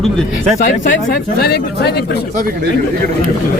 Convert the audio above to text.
साहेब, साहेब, साहेब, साहेब, एक प्रश्न. साहेब, इकडे, इकडे, इकडे, इकडे.